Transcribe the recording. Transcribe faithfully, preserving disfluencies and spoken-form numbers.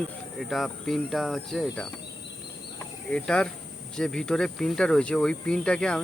এটা পিনটা হচ্ছে এটা, এটার যে ভিতরে পিনটা রয়েছে ওই পিনটাকে আমি।